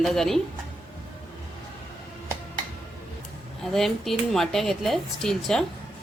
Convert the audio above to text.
अंदाजाने. आता मी 3 वाट्या घेतल्या स्टीलच्या.